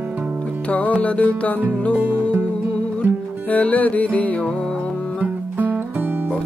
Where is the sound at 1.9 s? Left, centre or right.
Right.